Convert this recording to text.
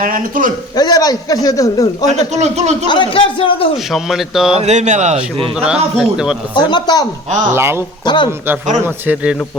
তুলুন। এই যে ভাই, কেসি দেখুন দেখুন। তুলুন তুলুন তুলুন। আরে কেসি দেখুন। সম্মানিত বন্ধুরা, দেখতে ও পাচ্ছেন মাতাম। লাল কমন কার্পু মাছের রেণু।